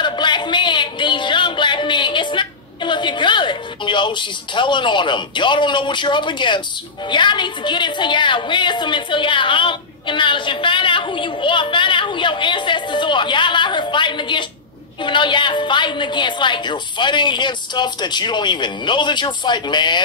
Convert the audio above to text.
The black man, these young black men, it's not looking good. Yo, she's telling on them. Y'all don't know what you're up against. Y'all need to get into y'all wisdom, into y'all own knowledge, and find out who you are, find out who your ancestors are. Y'all out here fighting against, even though y'all fighting against, like... You're fighting against stuff that you don't even know that you're fighting, man.